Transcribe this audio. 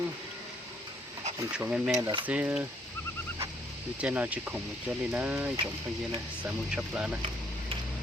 Tseem tshuav me me lawm xwb. Lub caij no tsis khoom mus cuab li na ib tsoom phooj ywg na, xav mus tshaj plaws na.